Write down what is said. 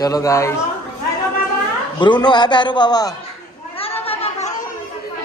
चलो guys, Bruno है भैरव बाबा।